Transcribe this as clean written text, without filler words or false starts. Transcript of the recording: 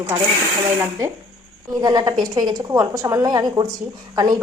গাঢ় হতে সময় লাগবে। মিহিদানাটা পেস্ট হয়ে গেছে, খুব অল্প সামান্যই আগে করছি, কারণ এই।